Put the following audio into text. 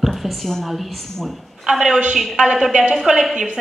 Profesionalismul. Am reușit, alături de acest colectiv, să